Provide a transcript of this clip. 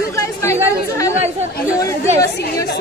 You guys are told to your seniors.